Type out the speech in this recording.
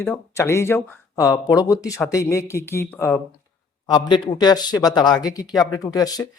দাও, চালিয়ে যাও। পরবর্তী 7ই মে কী কী আপডেট উঠে আসছে বা তার আগে কী কী আপডেট উঠে আসছে।